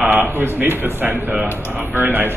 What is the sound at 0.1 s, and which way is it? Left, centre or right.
A man's voice, right.